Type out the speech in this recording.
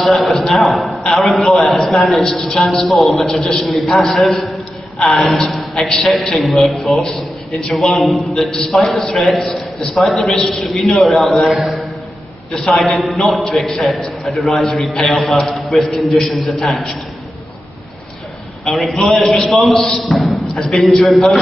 Sat with now. Our employer has managed to transform a traditionally passive and accepting workforce into one that, despite the threats, despite the risks that we know are out there, decided not to accept a derisory pay offer with conditions attached. Our employer's response has been to impose